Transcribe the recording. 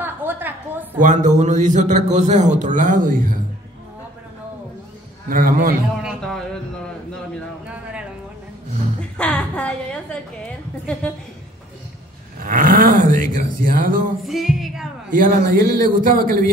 Otra cosa. Cuando uno dice otra cosa es a otro lado, hija. No, pero no. No era la mona. No, no estaba, yo no la miraba. No, no era la mona. Yo ya sé qué era. Ah, desgraciado. Sí, gama. Y a la Nayeli le gustaba que le